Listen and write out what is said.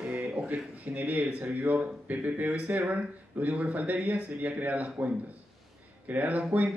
O que generé el servidor PPPoE Server, lo único que faltaría sería crear las cuentas. Crear las cuentas.